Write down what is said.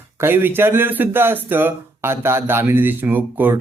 काही विचारलेलं सुद्धा असतं. आता दामिनी देशमुख कोर्ट.